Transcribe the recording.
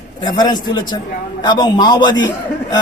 Reference তুলেছেন এবং মাওবাদী।